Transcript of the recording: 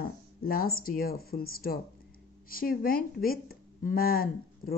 last year. She went with Man.